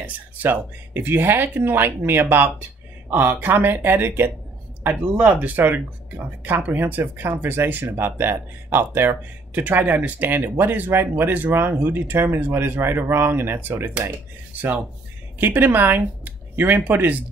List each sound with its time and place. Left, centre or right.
0.0 s speech: right
14.5 s a sound: right
15.3 s speech: right